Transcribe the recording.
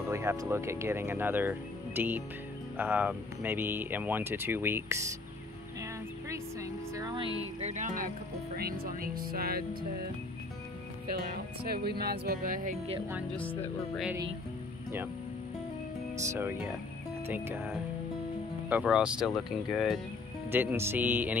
Probably have to look at getting another deep, maybe in 1 to 2 weeks. Yeah, it's pretty soon because they're down to a couple frames on each side to fill out. So we might as well go ahead and get one just so that we're ready. Yeah. So yeah, I think overall still looking good. Didn't see any.